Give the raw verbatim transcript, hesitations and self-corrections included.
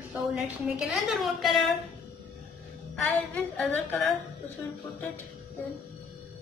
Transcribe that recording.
So let's make another one color. I have this other color, so we'll put it in.